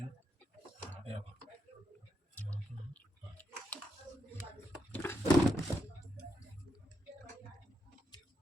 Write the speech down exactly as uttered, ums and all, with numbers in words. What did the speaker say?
এরকম।